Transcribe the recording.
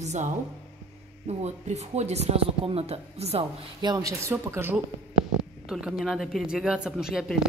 В зал. Вот, при входе сразу комната в зал. Я вам сейчас все покажу, только мне надо передвигаться, потому что я передвигаюсь.